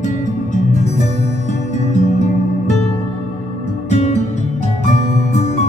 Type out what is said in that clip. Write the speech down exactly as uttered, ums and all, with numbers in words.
(no speech)